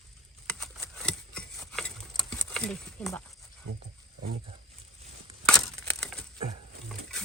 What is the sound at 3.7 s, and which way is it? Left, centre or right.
Speech, right.